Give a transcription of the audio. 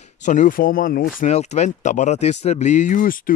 Så nu får man nog snällt vänta bara tills det blir ljust.